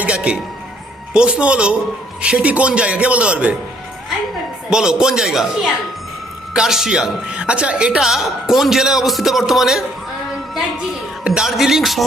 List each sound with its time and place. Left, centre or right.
0.0 s music: centre
1.1 s a man's voice: centre
4.7 s a man's voice: centre
6.5 s a woman's voice: centre
11.2 s a man's voice: centre
11.4 s a woman's voice: centre